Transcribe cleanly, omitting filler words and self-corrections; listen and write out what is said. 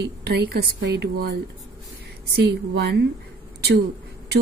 Tricuspid valve. See, 1, 2.